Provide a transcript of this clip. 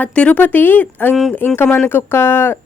తిరుపతి ఇంకా మనకు ఒక